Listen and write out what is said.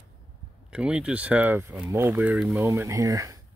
Can we just have a mulberry moment here?